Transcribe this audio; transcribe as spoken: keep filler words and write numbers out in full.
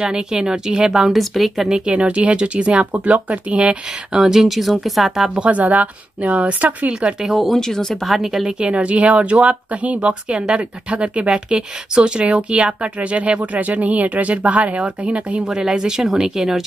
जाने की एनर्जी है, बाउंड्रीज ब्रेक करने की एनर्जी है, जो चीज़ें आपको ब्लॉक करती हैं, जिन चीज़ों के साथ आप बहुत ज़्यादा स्टक फील करते हो, उन चीज़ों से बाहर निकलने की एनर्जी है। और जो आप कहीं बॉक्स के अंदर इकट्ठा करके बैठ के सोच रहे हो कि आपका ट्रेजर है, वो ट्रेजर नहीं है, ट्रेजर बाहर है और कहीं ना कहीं वो रियलाइजेशन होने की एनर्जी।